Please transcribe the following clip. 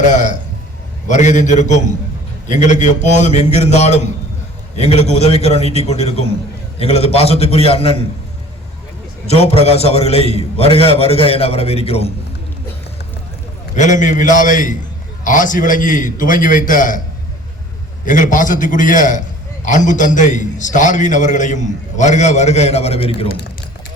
வருகை தந்திருக்கும் எங்களுக்கு எப்போதும் எங்கிருந்தாலும் எங்களுக்கு உதவிக்கரம் நீட்டிக் கொண்டிருக்கும் எங்களது பாசத்துக்குரிய அண்ணன் ஜோ பிரகாஷ் அவர்களை வருக வருக என வரவேற்கிறோம். மேலும் இவ்விழாவை ஆசி வழங்கி துவங்கி வைத்த எங்கள் பாசத்துக்குரிய அன்பு தந்தை ஸ்டார்வின் அவர்களையும் வருக வருக என வரவேற்கிறோம்.